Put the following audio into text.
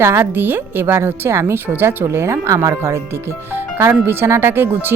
চা দিয়ে এবার হচ্ছে আমি সোজা চলে এলাম আমার ঘরের দিকে, কারণ বিছানাটাকে গুছিয়ে।